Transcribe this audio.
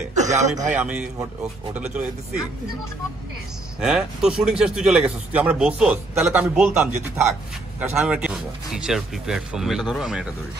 যে আমি ভাই আমি হোটেলে চলে যেতেছি। হ্যাঁ, তো শুটিং শেষ, তুই চলে গেছিস, তুই আমরা বলছোস, তাহলে তো আমি বলতাম যে তুই থাক, কারণ আমি কি করবো? Teacher prepared for me. তুমি এটা ধরো, আমি এটা ধরি।